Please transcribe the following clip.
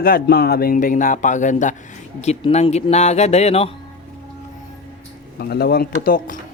Agad mga kabengbeng, napakaganda. Gitnang gitna agad, ayan oh. Pangalawang putok.